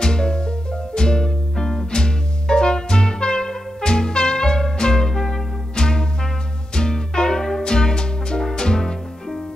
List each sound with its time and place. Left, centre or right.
0.0 s music: left